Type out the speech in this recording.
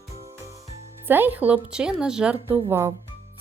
Цей хлопчина жартував.